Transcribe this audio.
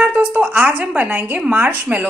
दोस्तों, आज हम बनाएंगे मार्शमेलो।